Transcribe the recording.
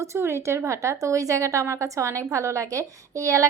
প্রচুর ইটের ভাটা। তো ওই জায়গাটা আমার কাছে অনেক ভালো লাগে। এই এলাকা।